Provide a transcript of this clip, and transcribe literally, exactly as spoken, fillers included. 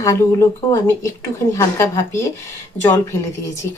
আলুগুলোকেও আমি একটুখানি হালকা ভাপিয়ে জল ফেলে দিয়েছি।